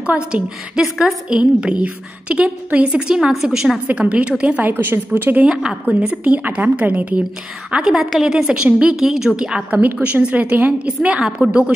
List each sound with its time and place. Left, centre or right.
0.0 s a woman's voice: right
5.4 s a woman's voice: centre
7.8 s a woman's voice: centre
9.7 s a woman's voice: right